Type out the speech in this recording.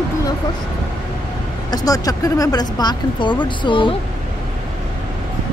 Do that first. It's not chakkar, remember, it's back and forward, so.